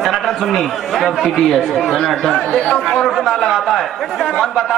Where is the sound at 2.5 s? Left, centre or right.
Left.